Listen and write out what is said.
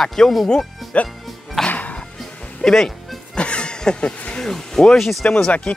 Aqui é o Gugu. E bem, hoje estamos aqui